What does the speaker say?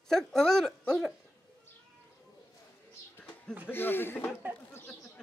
వదులు వదులు.